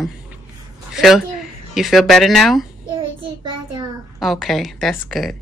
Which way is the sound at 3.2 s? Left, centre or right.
Right.